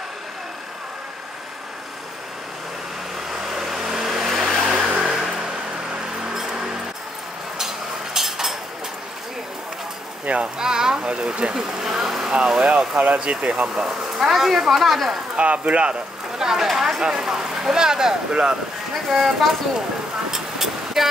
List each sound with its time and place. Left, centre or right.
3.3 s vehicle: centre
6.3 s music: centre
7.5 s stir: centre
10.4 s speech: centre
11.5 s speech: centre
12.9 s speech: right
13.8 s speech: centre
15.3 s speech: right
16.3 s speech: centre
19.0 s speech: centre
20.2 s vehicle: centre